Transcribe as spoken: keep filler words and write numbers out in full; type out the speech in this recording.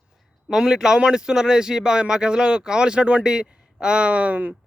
మమ్మల్ని ఇట్లా అవమానిస్తున్నారు అనేసి, మాకు అసలు కావాల్సినటువంటి.